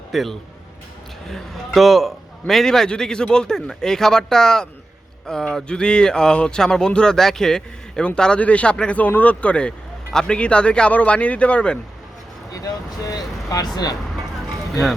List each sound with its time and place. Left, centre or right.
0.1 s a man's voice: centre
12.5 s speech: left
14.7 s speech: centre